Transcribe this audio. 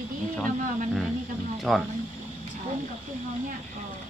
ดีๆ เนาะ มันอันนี้กับเฮา จ้อน มันคุ้มกับตี้เฮาเนี่ยก็